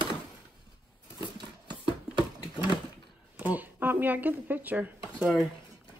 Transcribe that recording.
Oh. Yeah, get the picture. Sorry.